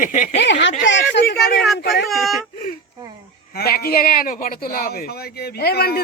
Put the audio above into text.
এই হাতটা একসাথে করে এরকম করে। একই জায়গায় আনো, ফটো তোলা হবে। এই বান্টি।